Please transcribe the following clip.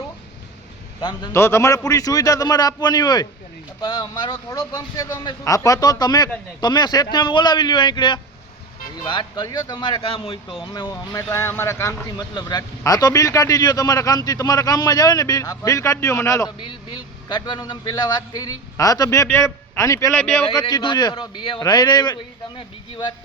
કામ ધંધો. તો તમારે પૂરી સુવિધા તમારે આપવાની હોય. પણ અમારો થોડો પંપ છે તો અમે શું? આપા તો તમે શેઠને બોલાવી લ્યો અહીંકડે. એ વાત કરજો, તમારે કામ હોય તો. અમે તો અહીંયા અમારા કામથી મતલબ રાખીએ. હા, તો બિલ કાઢી દ્યો તમારા કામથી, તમારા કામમાં જ આવે ને બિલ. હા, બિલ કાઢી દ્યો મને, હાલો. તો બિલ કાઢવાનું તમે પેલા વાત કરી. હા, તો મેં આની પહેલા બે વખત તમે રહી રહી વાત કીધું છે. કરો, બે વખત રહી રહી. કીધું, ઈ તમે બીજી વાત.